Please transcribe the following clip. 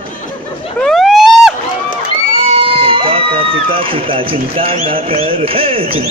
चिंता चिंता चिंता ना कर।